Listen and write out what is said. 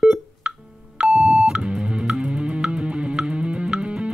(no speech)